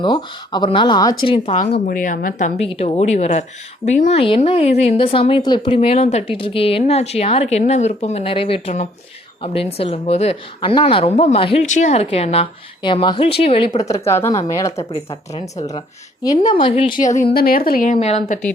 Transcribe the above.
அவர்னால ஆச்சரியம் தாங்க முடியாமல் தம்பிக்கிட்ட ஓடி வரார். பீமா, என்ன இது இந்த சமயத்தில் இப்படி மேளம் தட்டிட்டு இருக்கியே, என்னாச்சு, யாருக்கு என்ன விருப்பம் நிறைவேற்றணும் அப்படின்னு சொல்லும்போது, அண்ணா நான் ரொம்ப மகிழ்ச்சியாக இருக்கேன் அண்ணா, என் மகிழ்ச்சியை வெளிப்படுத்துறதுக்காக தான் நான் மேளத்தை இப்படி தட்டுறேன்னு சொல்கிறேன். என்ன மகிழ்ச்சி அது, இந்த நேரத்தில் ஏன் மேளம் தட்டிட்டு?